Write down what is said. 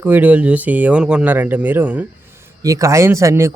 వీడియోలు చూసి ఏమనుకుంటున్నారంటే మీరు ఈ కాయిన్స్ అన్నీ.